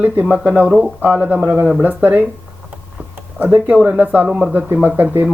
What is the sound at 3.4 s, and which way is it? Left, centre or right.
Speech, right.